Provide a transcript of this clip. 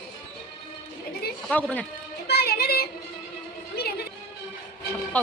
அப்பாவை கூப்பிடுங்க. அப்பா.